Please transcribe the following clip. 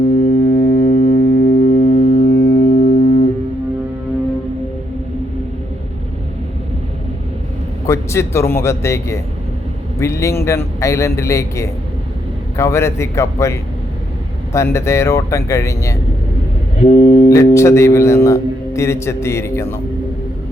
കൊച്ചി തുറമുഖത്തേക്ക്, വില്ലിംഗ്ഡൺ ഐലൻഡിലേക്ക് കവരത്തി കപ്പൽ തന്റെ തേരോട്ടം കഴിഞ്ഞ് ലക്ഷദ്വീപിൽ നിന്ന് തിരിച്ചെത്തിയിരിക്കുന്നു.